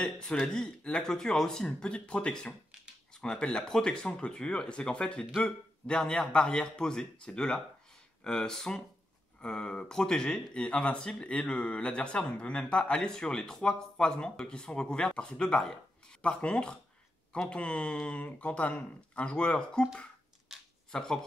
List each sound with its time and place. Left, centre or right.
0.0 s speech: centre
1.8 s speech: left
20.5 s camera: centre
20.9 s speech: centre